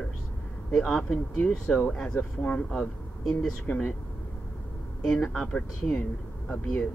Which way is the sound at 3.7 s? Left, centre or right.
Left.